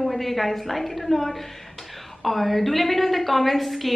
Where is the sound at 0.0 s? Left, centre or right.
Centre.